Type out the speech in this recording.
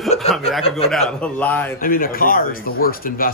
I mean, I could go down the line. I mean, a car is the worst investment.